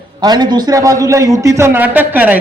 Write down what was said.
आणि दुसऱ्या बाजूला युतीचं नाटक करायचं.